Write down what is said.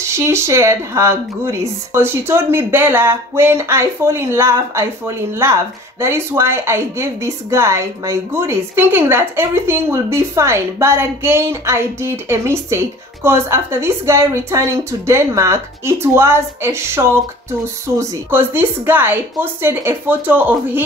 She shared her goodies. Because she told me, Bella, when I fall in love, I fall in love. That is why I gave this guy my goodies, thinking that everything will be fine. But again, I did a mistake, because after this guy returning to Denmark, it was a shock to Susie, because this guy posted a photo of him.